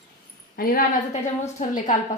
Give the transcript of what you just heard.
आणि रानाचं त्याच्यामुळेच ठरले कालपासून.